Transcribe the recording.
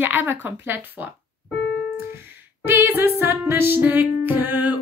Hier einmal komplett vor. Dieses hat eine Schnecke.